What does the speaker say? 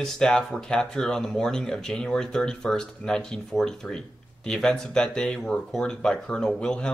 His staff were captured on the morning of January 31st, 1943. The events of that day were recorded by Colonel Wilhelm.